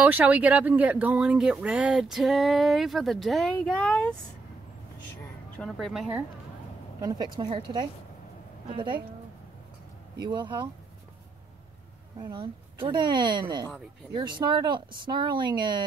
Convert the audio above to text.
Oh, shall we get up and get going and get ready for the day, guys? Sure. Do you want to braid my hair? Do you want to fix my hair today? For the day? You will, Hal? Right on. Jordan, you're snarling.